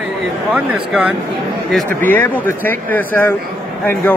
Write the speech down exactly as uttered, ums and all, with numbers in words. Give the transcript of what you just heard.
On this gun is to be able to take this out and go.